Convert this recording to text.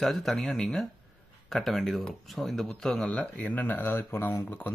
Charge தனியாக நீங்கள் கட்ட வேண்டியது வரும். ஸோ இந்த புத்தகங்களில் என்னென்ன, அதாவது இப்போ நான் உங்களுக்கு வந்து